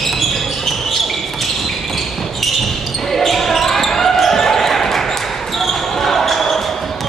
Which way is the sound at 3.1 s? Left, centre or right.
Centre.